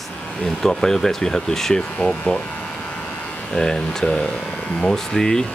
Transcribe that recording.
In Toa Payoh Vets, we have to shave all board, and mostly